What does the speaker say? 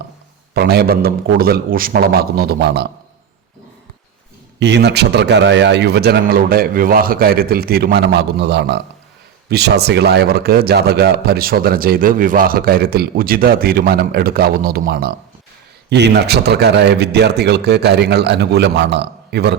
പ്രണയബന്ധം കൂടുതൽ ഊഷ്മളമാക്കുന്നതുമാണ്. ഈ നക്ഷത്രക്കാരായ യുവജനങ്ങളുടെ വിവാഹകാര്യത്തിൽ തീരുമാനമാകുന്നതാണ്. വിശ്വാസികളായവർക്ക് ജാതക പരിശോധന ചെയ്ത് വിവാഹകാര്യത്തിൽ ഉചിത തീരുമാനം എടുക്കാവുന്നതുമാണ്. ഈ നക്ഷത്രക്കാരായ വിദ്യാർത്ഥികൾക്ക് കാര്യങ്ങൾ അനുകൂലമാണ്. ഇവർ.